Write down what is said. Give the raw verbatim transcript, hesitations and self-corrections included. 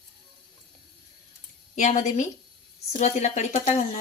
यामध्ये मी सुरुवातीला कढीपत्ता घालणार.